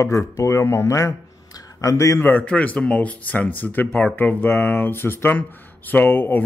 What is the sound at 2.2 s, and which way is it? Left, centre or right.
A man's voice, left.